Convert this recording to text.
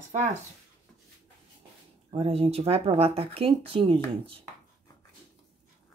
Fácil. Agora a gente vai provar, tá quentinho, gente.